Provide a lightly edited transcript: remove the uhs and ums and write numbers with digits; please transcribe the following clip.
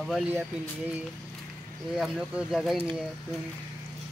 हवा लिया, फिर यही है, ये हम लोग को जगह ही नहीं है। फिर।